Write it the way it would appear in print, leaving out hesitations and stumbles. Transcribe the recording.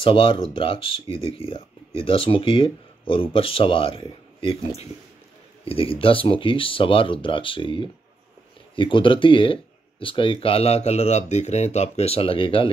सवार रुद्राक्ष, ये देखिए आप, ये 10 मुखी है और ऊपर सवार है एक मुखी। ये देखिए 10 मुखी सवार रुद्राक्ष है। ये कुदरती है। इसका ये काला कलर आप देख रहे हैं तो आपको ऐसा लगेगा।